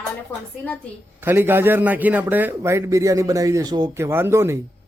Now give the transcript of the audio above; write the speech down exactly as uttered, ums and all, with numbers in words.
અને ફણસી નથી. ખાલી ગાજર નાખીને આપણે વ્હાઈટ બિરયાની બનાવી દઈશું. ઓકે, વાંધો નહીં.